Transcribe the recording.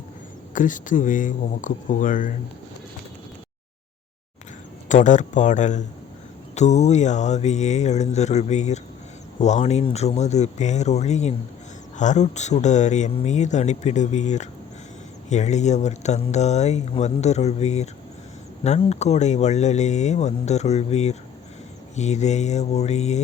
கிறிஸ்துவே உமக்கு புகழ். தொடர்பாடல். தூய ஆவியே எழுந்தருள்வீர், வானின்றுமது பேரொளியின் அருட்சுடர் எம்மீது அனுப்பிடுவீர். எளியவர் தந்தாய் வந்தருள்வீர், நன்கொடை வள்ளலே வந்தருள்வீர். இதய ஒளியே.